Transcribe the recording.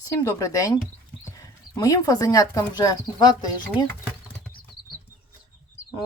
Всім добрий день. Моїм фазеняткам вже 2 тижні.